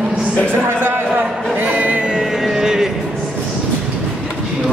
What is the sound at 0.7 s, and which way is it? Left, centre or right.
Speech, right.